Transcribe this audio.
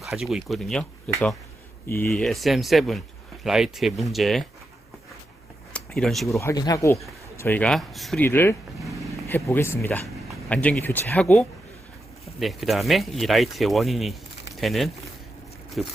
가지고 있거든요. 그래서 이 SM7 라이트의 문제 이런 식으로 확인하고 저희가 수리를 해 보겠습니다. 안전기 교체하고, 네, 그 다음에 이 라이트의 원인이 되는 그